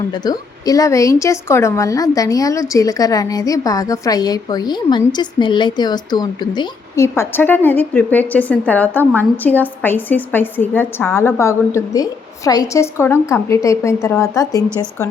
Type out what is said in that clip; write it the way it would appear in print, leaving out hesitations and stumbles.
ఉండదు. ఇలా వేయించేసుకోవడం వలన ధనియాలు, జీలకర్ర అనేది బాగా ఫ్రై అయిపోయి మంచి స్మెల్ అయితే వస్తూ ఉంటుంది. ఈ పచ్చడి అనేది ప్రిపేర్ చేసిన తర్వాత మంచిగా స్పైసీ స్పైసీగా చాలా బాగుంటుంది. ఫ్రై చేసుకోవడం కంప్లీట్ అయిపోయిన తర్వాత దించేసుకొని.